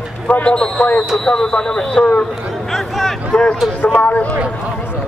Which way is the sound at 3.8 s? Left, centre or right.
Left.